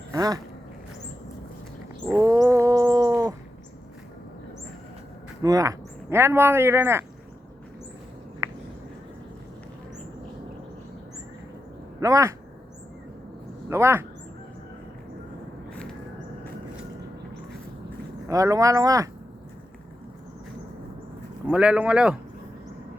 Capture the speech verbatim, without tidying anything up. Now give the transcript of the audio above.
ฮะ โอ้ นู่นน่ะแงนมองอีกเลยเนี่ย ลงมา ลงมา เออลงมาลงมา มาเร็วลงมาเร็ว